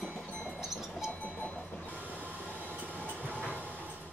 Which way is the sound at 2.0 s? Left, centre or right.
Right.